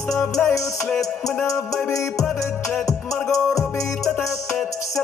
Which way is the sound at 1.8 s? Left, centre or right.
Left.